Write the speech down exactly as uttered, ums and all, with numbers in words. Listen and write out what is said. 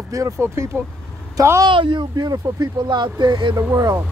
Beautiful people, to all you beautiful people out there in the world.